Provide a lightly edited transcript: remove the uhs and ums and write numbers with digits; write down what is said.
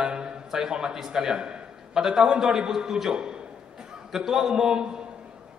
Saya hormati sekalian. Pada tahun 2007, Ketua Umum